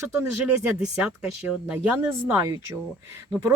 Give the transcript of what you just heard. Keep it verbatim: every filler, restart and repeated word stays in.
То не железня десятка ще одна. Я не знаю чого. Ну.